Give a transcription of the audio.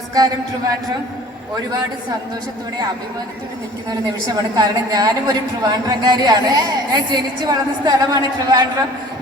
നമസ്കാരം ട്രിവാൻഡ്രം. ഒരുപാട് സന്തോഷത്തോടെ അഭിമാനത്തോടെ നിൽക്കുന്ന ഒരു നിമിഷമാണ്. കാരണം ഞാനും ഒരു ട്രിവാൻഡ്രംകാരിയാണ്. ഞാൻ ജനിച്ചു വളർന്ന സ്ഥലമാണ് ട്രിവാൻഡ്രം.